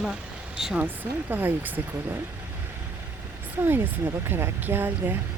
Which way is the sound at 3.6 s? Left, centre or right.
Right.